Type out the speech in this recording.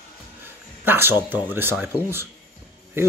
That's odd, thought the disciples. He